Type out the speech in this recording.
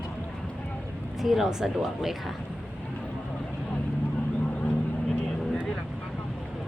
ที่เราสะดวกเลยค่ะ